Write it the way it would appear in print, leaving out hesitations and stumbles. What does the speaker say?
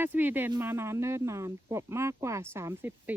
สวีเดนมานานเนิ่นนานกว่ามากกว่า 30 ปี